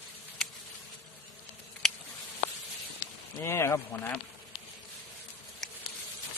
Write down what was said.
นี่ครับหัวน้ำ